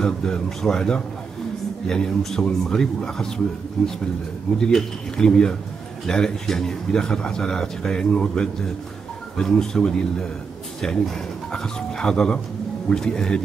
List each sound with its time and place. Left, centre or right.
0.0 s speech: centre